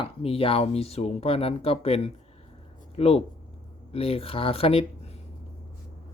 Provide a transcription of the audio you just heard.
มียาวมีสูง เพราะนั้นก็เป็น รูป เลขาคณิต